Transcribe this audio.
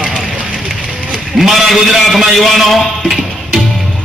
મારા ગુજરાતના યુવાનો.